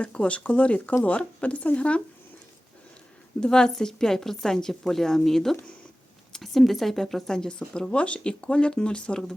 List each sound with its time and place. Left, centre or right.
0.0 s speech: left
3.4 s speech: centre